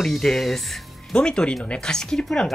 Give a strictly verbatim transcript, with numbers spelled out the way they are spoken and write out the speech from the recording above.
リーです。ドミトリーのね、貸し切りプランが。